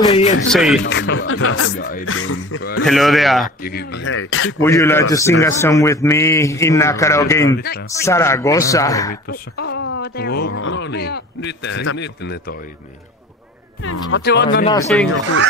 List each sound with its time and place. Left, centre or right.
0.0 s music: centre
0.5 s a man's voice: centre
0.7 s speech: left
1.8 s speech: left
2.0 s speech: left
2.8 s a man's voice: centre
3.4 s speech: left
4.6 s a man's voice: centre
9.3 s speech: left
13.8 s speech: left
14.9 s a man's voice: centre